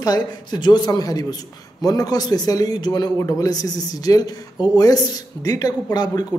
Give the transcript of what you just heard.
ଥାଏ, ସେ ଜୋସ୍ ଆମେ ହାରି ବସୁ। ମନେ ରଖ, ସ୍ପେଶାଲି ଯେଉଁମାନେ OSSC CGL ଓ OS ଦୁଇଟାକୁ ପଢ଼ାପଢ଼ି।